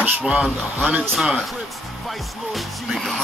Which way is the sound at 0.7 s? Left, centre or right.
Right.